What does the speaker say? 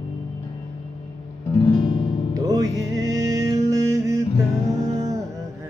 तो ये लगता।